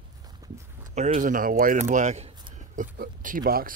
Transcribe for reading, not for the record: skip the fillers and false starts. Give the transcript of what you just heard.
There isn't a white and black tee box.